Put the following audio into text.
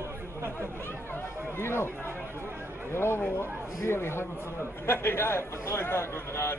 Dino, je li ovo bijeli, hajmo crveno? Ja, pa to je ta kombinacija.